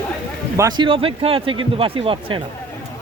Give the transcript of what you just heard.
বাঁশির অপেক্ষা আছে, কিন্তু বাঁশি পাচ্ছে না।